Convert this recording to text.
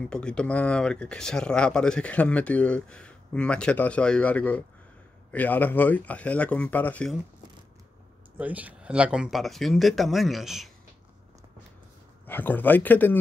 Un poquito más, porque es que esa raja parece que le han metido un machetazo ahí o algo. Y ahora os voy a hacer la comparación. ¿Veis? La comparación de tamaños. ¿Os acordáis que tenía?